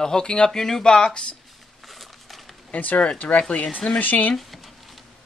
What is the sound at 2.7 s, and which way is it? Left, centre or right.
Speech, left.